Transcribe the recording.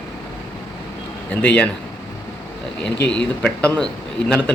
എന്ത് ചെയ്യാനാ, എനിക്ക് ഇത് പെട്ടെന്ന് ഇന്നലത്തെ.